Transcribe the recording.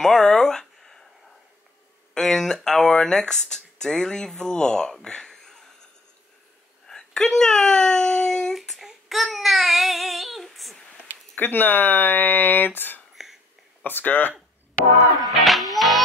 Tomorrow in our next daily vlog. Good night. Good night. Good night, Oscar.